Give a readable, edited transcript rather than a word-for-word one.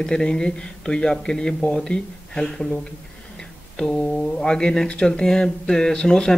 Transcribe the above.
लेते रहेंगे तो ये आपके लिए बहुत ही हेल्पफुल होगी। तो आगे नेक्स्ट चलते हैं। स्नो।